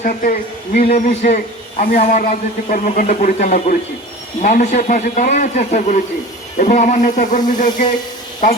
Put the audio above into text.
সাথে মিলেমিশে আমি আমার রাজনৈতিক কর্মকাণ্ড পরিচালনা করেছি, মানুষের পাশে দাঁড়ানোর চেষ্টা করেছি এবং আমার নেতাকর্মীদেরকে তাদের।